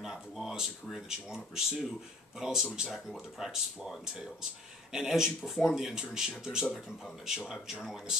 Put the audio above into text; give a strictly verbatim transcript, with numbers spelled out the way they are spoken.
Not the law is a career that you want to pursue, but also exactly what the practice of law entails. And as you perform the internship, there's other components. You'll have journaling.